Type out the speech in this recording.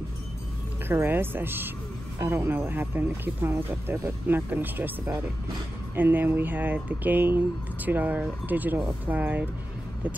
Caress. I don't know what happened. The coupon was up there, but I'm not going to stress about it. And then we had the Gain, the $2 digital applied, the